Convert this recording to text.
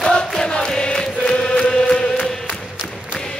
ロッテマリーンズ。